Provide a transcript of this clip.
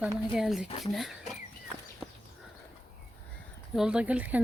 Bana geldik yine. Yolda gelirken.